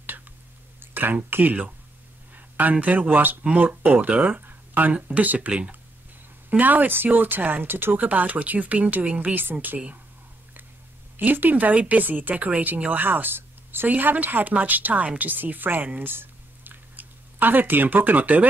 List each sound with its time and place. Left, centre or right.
0.7 s speech: right
4.2 s a sound: right
4.9 s speech: right
6.5 s speech: right
8.0 s speech: right
11.1 s speech: right